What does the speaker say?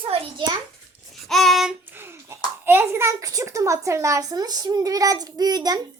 Söyleyeceğim. Eskiden küçüktüm hatırlarsınız. Şimdi birazcık büyüdüm.